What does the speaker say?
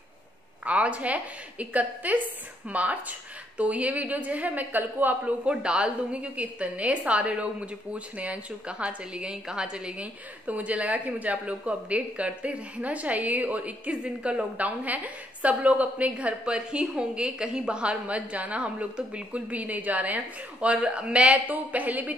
आज है 31 मार्च, तो ये वीडियो जो है मैं कल को आप लोगों को डाल दूंगी, क्योंकि इतने सारे लोग मुझे पूछ रहे हैं अंशु कहाँ चली गई, कहाँ चली गई, तो मुझे लगा कि मुझे आप लोगों को अपडेट करते रहना चाहिए। और 21 दिन का लॉकडाउन है, सब लोग अपने घर पर ही होंगे, कहीं बाहर मत जाना। हम लोग तो बिल्कुल भी नहीं जा रहे हैं, और मैं तो पहले भी